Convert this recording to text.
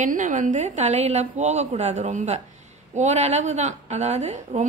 எண்ணெய் வந்து தலையில் போகக்கூடாது, ரொம்ப ஓரளவு தான். அதாவது ரொம்ப.